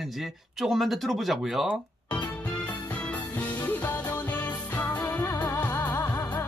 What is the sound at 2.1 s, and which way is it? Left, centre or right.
Music, centre.